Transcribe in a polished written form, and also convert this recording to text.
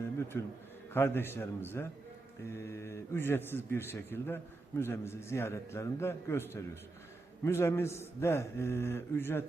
Bütün kardeşlerimize ücretsiz bir şekilde müzemizi ziyaretlerinde gösteriyoruz. Müzemizde ücret